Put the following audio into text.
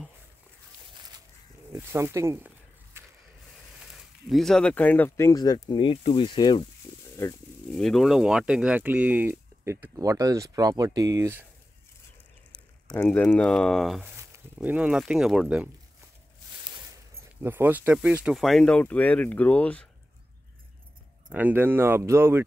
It's something. These are the kind of things that need to be saved. We don't know what exactly it, what are its properties, and then we know nothing about them. The first step is to find out where it grows and then observe it.